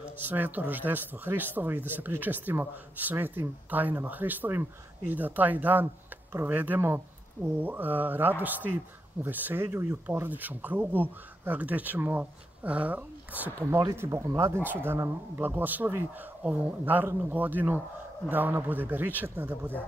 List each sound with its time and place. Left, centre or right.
0.2 s speech: right
13.6 s speech: right